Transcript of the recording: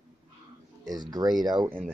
is grayed out in the